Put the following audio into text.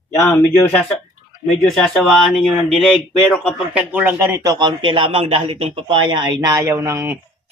Yan, medyo sasawaan ninyo ng dilig. Pero kapag tag-ulan ganito, kaunti lamang dahil itong papaya ay nayaw ng